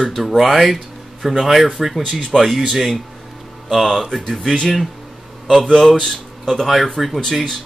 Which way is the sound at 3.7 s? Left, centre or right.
Centre.